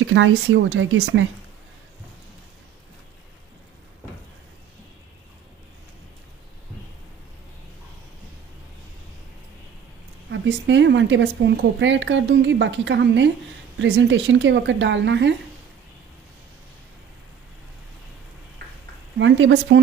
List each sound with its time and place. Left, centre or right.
0.1 s a woman's voice: right
10.3 s a woman's voice: right
19.1 s a woman's voice: right